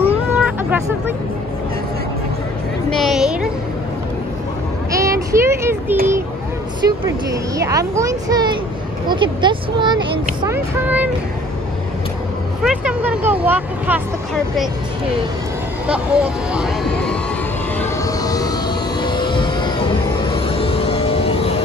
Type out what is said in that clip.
A little more aggressively made. And here is the Super Duty. I'm going to look at this one and sometime. First, I'm going to go walk across the carpet to the old one.